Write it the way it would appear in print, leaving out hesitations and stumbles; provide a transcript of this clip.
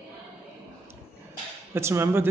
Let's remember